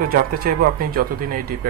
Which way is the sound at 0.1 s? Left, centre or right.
Right.